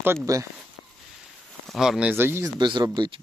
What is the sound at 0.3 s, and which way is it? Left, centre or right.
Speech, right.